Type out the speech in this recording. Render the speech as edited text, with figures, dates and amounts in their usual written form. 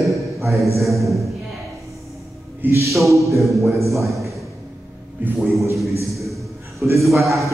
By example. He showed them what it's like before he was releasing them. So this is why after